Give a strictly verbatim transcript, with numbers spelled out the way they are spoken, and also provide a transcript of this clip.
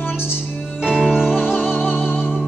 To